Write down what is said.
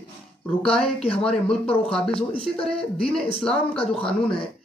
रुकाए कि हमारे मुल्क पर वो काबिज़ हो। इसी तरह दीन इस्लाम का जो कानून है।